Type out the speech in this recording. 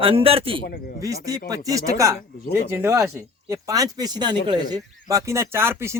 અંદરથી 20થી 25% જે ઝીંડવા છે એ 5 પેશીના નીકળે છે, બાકીના 4 પેશી.